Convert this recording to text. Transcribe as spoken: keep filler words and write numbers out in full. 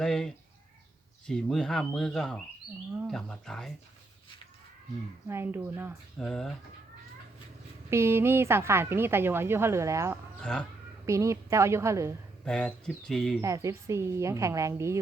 ได้สี่มือห้ามือก็ อ๋อ จะมาตาย อืม น่าเอ็นดูเนาะ เออ ปีนี้สังขารปีนี้ตายงอายุเท่าเหลือแล้ว ฮะ ปีนี้เจ้าอายุเท่าเหลือ แปดสิบสี่ แปดสิบสี่ยังแข็งแรงดีอยู่